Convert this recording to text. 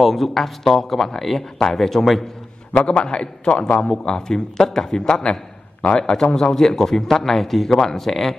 Ứng dụng App Store, các bạn hãy tải về cho mình. Và các bạn hãy chọn vào mục phím tất cả phím tắt này. Đấy, ở trong giao diện của phím tắt này thì các bạn sẽ